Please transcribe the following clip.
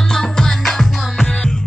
I'm a Wonder Woman.